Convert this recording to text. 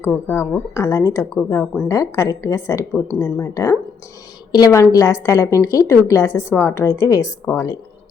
ఎక్కువగా అవ్వవు, అలానే తక్కువగా అవ్వకుండా కరెక్ట్గా సరిపోతుంది అనమాట. ఇలా 1 గ్లాస్ తెల్లపిండికి 2 గ్లాసెస్ వాటర్ అయితే వేసుకోవాలి.